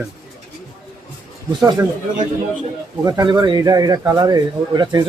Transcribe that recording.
বুঝতে পারছেন? ওখানে তাহলে পরে এটা কালারে ওটা চেঞ্জ।